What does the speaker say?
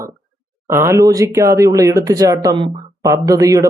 ആലോചിക്കാതെയുള്ള എടുത്തുചാട്ടം പദ്ധതിയുടെ